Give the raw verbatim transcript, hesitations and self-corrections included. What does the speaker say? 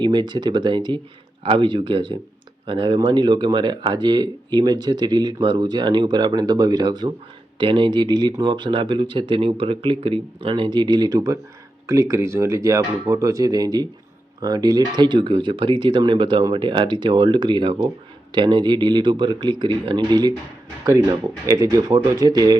Image છે તે બધા અહીંથી આવી ચૂક્યા છે. અને હવે માની લો કે મારે આ જે ઇમેજ છે તે ડિલીટ મારવું છે, આની ઉપર આપણે દબાવી રાખશું, તેને અહીંથી ડિલીટનું ઓપ્શન આપેલું છે, તેની ઉપર ક્લિક કરી અને અહીંથી ડિલીટ ઉપર ક્લિક કરીશું, એટલે જે આપણો ફોટો છે તે અહીંથી ડિલીટ થઈ ચૂક્યો છે. ફરીથી તમને બતાવવા માટે આ રીતે હોલ્ડ કરી રાખો, તેને ડિલીટ ઉપર ક્લિક કરી અને ડિલીટ કરી નાખો, એટલે જે ફોટો છે તે.